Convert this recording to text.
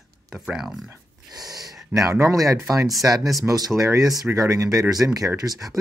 The frown. Now, normally I'd find sadness most hilarious regarding Invader Zim characters, but